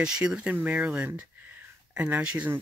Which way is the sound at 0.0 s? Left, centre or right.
Centre.